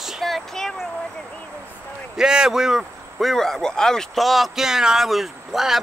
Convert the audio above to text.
The camera wasn't even starting. Yeah, I was talking, I was.